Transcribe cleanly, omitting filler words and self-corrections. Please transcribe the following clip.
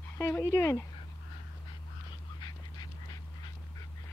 Hey, what are you doing?